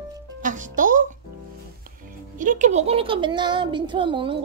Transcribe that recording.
맛있어? 이렇게 먹으니까 맨날 민트만 먹는.